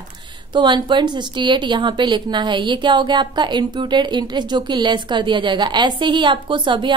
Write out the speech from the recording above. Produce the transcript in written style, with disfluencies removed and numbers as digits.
तो 1.68 यहाँ पे लिखना है। ये क्या हो गया आपका इम्प्यूटेड इंटरेस्ट जो कि लेस कर दिया जाएगा। ऐसे ही आपको सभी